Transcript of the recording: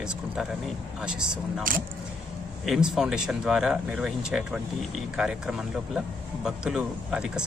చేసుకుంటారని ఆశిస్తూ ఉన్నాము. ఎయిమ్స్ ఫౌండేషన్ ద్వారా నిర్వహించేటువంటి ఈ కార్యక్రమం లోపల భక్తులు అధిక